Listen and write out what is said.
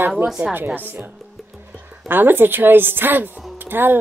هوا سرد است. اما تا چای سبز.